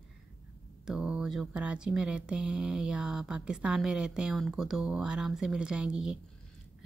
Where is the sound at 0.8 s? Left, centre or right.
Centre.